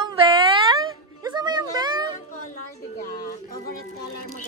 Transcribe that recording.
Yung bear? Gusto mo yung bear? Color, diga. Favorite color mo.